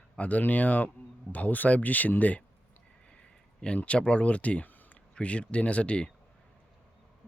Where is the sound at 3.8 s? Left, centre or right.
Centre.